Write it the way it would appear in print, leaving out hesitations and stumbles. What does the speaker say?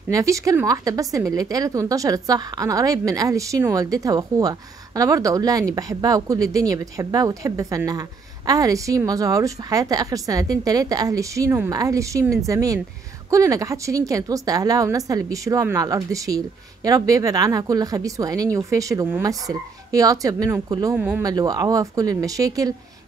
ان مفيش كلمة واحدة بس من اللي اتقالت وانتشرت صح. أنا قريب من أهل شيرين ووالدتها وأخوها، أنا برضه أقول لها اني بحبها وكل الدنيا بتحبها وتحب فنها. أهل شيرين ما ظهروش في حياتها آخر سنتين تلاتة، أهل شيرين هم أهل شيرين من زمان. كل نجاحات شيرين كانت وسط أهلها وناسها اللي بيشيلوها من على الأرض شيل. يا رب يبعد عنها كل خبيث واناني وفاشل وممثل، هي أطيب منهم كلهم وهم اللي وقعوها في كل المشاكل.